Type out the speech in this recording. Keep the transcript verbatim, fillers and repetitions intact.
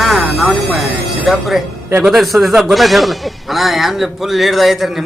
ನಾವು ನಿಮ್ಮ ಸಿದ್ದಾಪುರ. ಏ, ಗೊತ್ತಾಯ್ತು ಸರ್, ಗೊತ್ತಾಯ್ತು, ಹೇಳ್ರಿ. ಅಣ್ಣ, ಏನ್ ಫುಲ್ ಲೀಡ್ ಐತ್ರಿ.